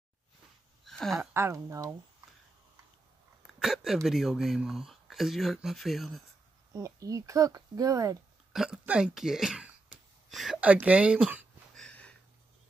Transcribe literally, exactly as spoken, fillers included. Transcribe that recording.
I, I don't know. Cut that video game off, because you hurt my feelings. You cook good. Thank you. A game.